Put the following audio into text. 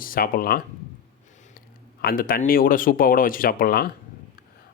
சாப்பிட்லாம். அந்த தண்ணியை கூட சூப்பாக கூட வச்சு சாப்பிட்லாம்.